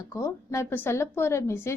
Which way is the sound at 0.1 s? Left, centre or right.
Left.